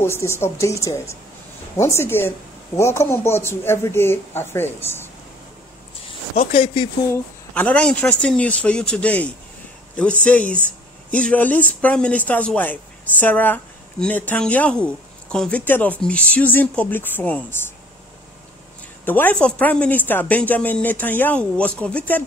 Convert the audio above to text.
Post is updated. Once again, welcome on board to Everyday Affairs. Okay, people, another interesting news for you today. It says Israeli Prime Minister's wife, Sarah Netanyahu, convicted of misusing public funds. The wife of Prime Minister Benjamin Netanyahu was convicted.